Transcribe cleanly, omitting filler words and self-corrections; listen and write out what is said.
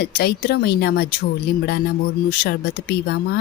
ચૈત્ર મહિનામાં જો લીમડાના મોરનું શરબત પીવામાં.